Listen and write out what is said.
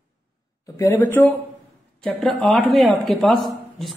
तो प्यारे बच्चों, चैप्टर 8 में आपके पास जिसका